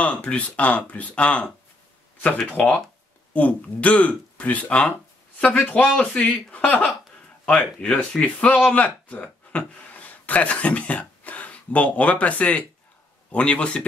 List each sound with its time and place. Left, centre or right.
0.0 s speech: left